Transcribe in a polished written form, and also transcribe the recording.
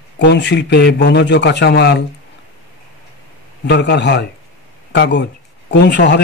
কোন শিল্পে বনজ কাঁচামাল দরকার হয়? কাগজ। কোন শহরে?